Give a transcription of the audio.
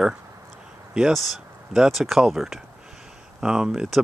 Yes, that's a culvert. It's a